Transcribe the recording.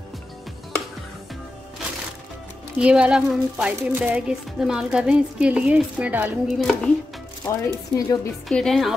ये वाला हम पाइपिंग बैग इस्तेमाल कर रहे हैं इसके लिए, इसमें डालूंगी मैं अभी। और इसमें जो बिस्किट हैं आप